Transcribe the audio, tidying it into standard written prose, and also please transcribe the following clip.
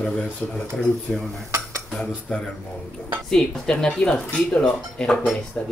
Attraverso la traduzione dallo stare al mondo. Sì, l'alternativa al titolo era questa.